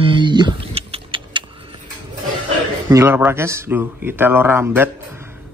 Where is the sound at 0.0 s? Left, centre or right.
Centre.